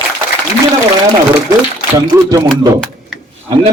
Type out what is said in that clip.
ഇങ്ങനെ പറയാൻ അവർക്ക് ചങ്കൂറ്റമുണ്ടോ? അങ്ങനെ.